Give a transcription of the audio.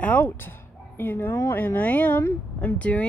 out, you know, and I'm doing.